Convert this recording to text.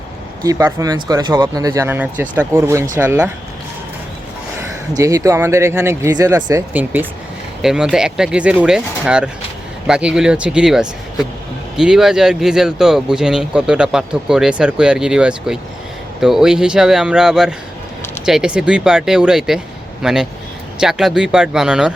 কি পারফরমেন্স করে সব আপনাদের জানানোর চেষ্টা করব ইনশাআল্লাহ। যেহেতু আমাদের এখানে গ্রিজেল আছে 3 পিস, এর মধ্যে একটা গ্রিজেল উড়ে আর বাকিগুলি হচ্ছে গিরিবাজ। তো গিরিবাজ আর গ্রিজেল তো বুঝেনি কতটা পার্থক্য, রেসার কই আর গিরিবাজ কই। তো ওই হিসাবে আমরা আবার চাইতেছি দুই পার্টে উড়াইতে, মানে চাকলা দুই পার্ট বানানোর।